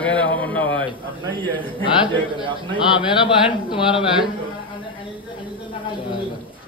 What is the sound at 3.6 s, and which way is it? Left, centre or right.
Speech, centre.